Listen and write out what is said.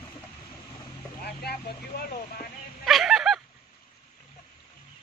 Masih abot ki lho, mane.